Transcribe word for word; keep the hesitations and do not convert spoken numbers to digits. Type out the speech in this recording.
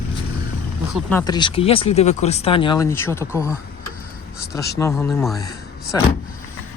Вихлопна трішки є сліди використання, але нічого такого страшного немає. Все.